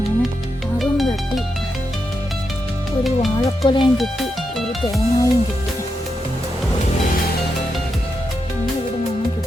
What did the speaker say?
അങ്ങനെ അതും വെട്ടി ഒരു വാഴക്കൊലയും കിട്ടി, ഒരു തേങ്ങായും കിട്ടി. ഇനി ഇവിടെ നിന്നും.